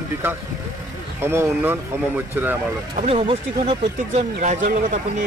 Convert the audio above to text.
বিকাশ, সম উন্নয়ন, সমমৰ্যাদাই আমাৰ লক্ষ্য। আপুনি সমষ্টিখনৰ প্ৰত্যেকজন ৰাইজৰ লগত আপুনি।